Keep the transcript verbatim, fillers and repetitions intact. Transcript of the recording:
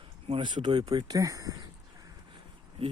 Можна сюди пойти.